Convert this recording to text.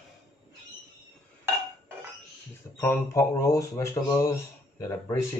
It's the prawn pork roast, vegetables that I braised.